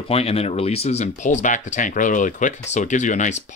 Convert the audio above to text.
Point and then it releases and pulls back the tank really, really quick. So it gives you a nice